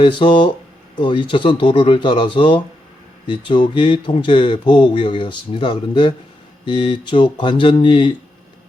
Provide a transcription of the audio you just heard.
에서 2차선 도로를 따라서 이쪽이 통제보호구역이었습니다. 그런데 이쪽 관전리